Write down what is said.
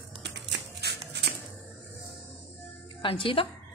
Panchito.